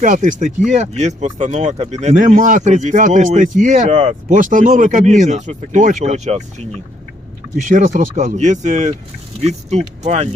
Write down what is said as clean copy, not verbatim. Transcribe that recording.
Статті Є постанова Кабінету Нема Міністрів про 35 військовий статті час. постанови Ви розумієте, Кабміна. що таке Точка. військовий час чи ні? І ще раз розказую. Є відступання.